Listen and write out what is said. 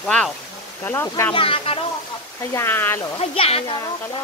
ว้าวกระรอกดำ พญากระรอกครับ พญาเหรอ พญากระรอก กระรอก